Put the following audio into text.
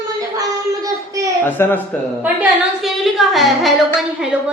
म्हणजे फायनल मध्ये असते. असं नसतं. पण ते अनाऊन्स केलेली का ह्या लोकांनी.